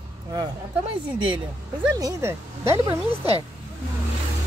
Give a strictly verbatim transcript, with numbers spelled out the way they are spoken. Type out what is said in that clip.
Ó, olha o tamanhozinho dele, ó. Coisa linda. Dá ele pra mim, Esther.